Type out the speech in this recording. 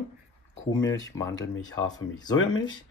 Kuhmilch, Mandelmilch, Hafermilch, Sojamilch.